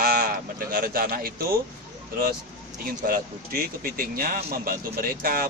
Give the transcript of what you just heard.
Mendengar rencana itu, terus ingin balas budi, kepitingnya membantu mereka.